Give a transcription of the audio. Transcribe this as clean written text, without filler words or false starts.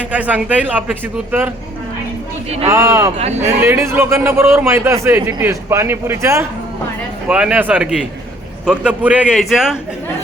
काय सांगता येईल अपेक्षित उत्तर? हा, लेडीज लोकांना बरोबर माहित असते याची टेस्ट, पाणीपुरीच्या पाण्यासारखी. फक्त पुऱ्या घ्यायच्या.